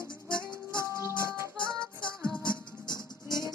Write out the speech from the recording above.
Rainbow of our time.